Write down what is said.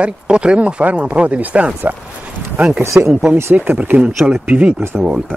Potremmo fare una prova di distanza, anche se un po' mi secca perché non c'ho l'FPV questa volta.